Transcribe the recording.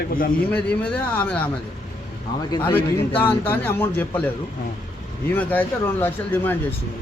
ఈమెది ఈమెదే, ఆమె ఆమెది. ఆమెకి ఇంత అంత అని అమౌంట్ చెప్పలేదు. ఈమెకైతే 2 లక్షలు డిమాండ్ చేసింది.